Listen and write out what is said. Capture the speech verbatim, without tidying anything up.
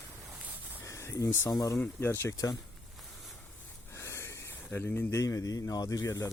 İnsanların gerçekten elinin değmediği nadir yerler.